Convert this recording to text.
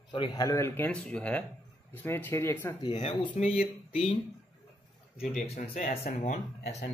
sorry haloalkanes जो है, इसमें 6 रिएक्शंस दिए हैं, उसमें ये 3 जो रिएक्शंस है SN1, SN2